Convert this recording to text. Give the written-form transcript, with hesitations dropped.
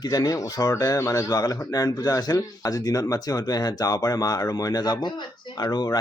কিজানি ওচৰতে মানে যোৱাকালি সত্যনাৰায়ণ পূজা আছিল, আজি দিনত মাতছি, হয়তো এহেঁত যাব পাৰে, মা আৰু মইনা যাব। আৰু।